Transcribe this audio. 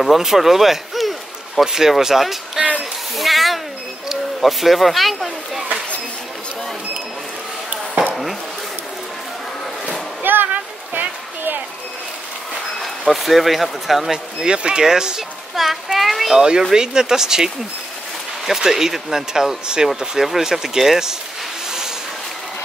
Run for it, will we? What flavour is that? What flavour? I'm going to get it. Hmm? No, I haven't checked yet. What flavour you have to tell me? You have to guess. Blackberry. Oh, you're reading it, that's cheating. You have to eat it and then say what the flavour is. You have to guess.